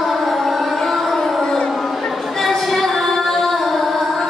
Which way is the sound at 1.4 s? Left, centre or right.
Centre.